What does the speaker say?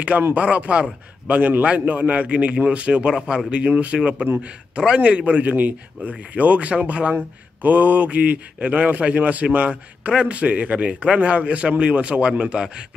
Kam baroh phar ba ngin lait noh na kine ki jingmlien sniew baroh phar, ki jingmlien sniew la pyntroiñ ïa ki jaitbynriew jong ngi. Ko ki seng bhalang, ko ki nongïalam saiñ hima sima, kren seh ïa kane, kren ha assembly ban sa wan mynta.